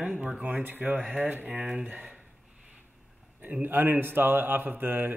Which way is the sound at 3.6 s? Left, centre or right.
Right.